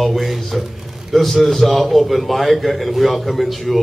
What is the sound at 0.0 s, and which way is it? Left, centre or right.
A man's voice, centre.